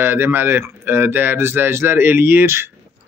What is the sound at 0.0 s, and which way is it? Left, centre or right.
Speech, right.